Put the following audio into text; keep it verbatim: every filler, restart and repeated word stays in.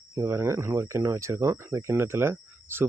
இங்கே பாருங்கள், நம்ம ஒரு கிண்ணம் வச்சுருக்கோம். இந்த கிண்ணத்தில் சூப்.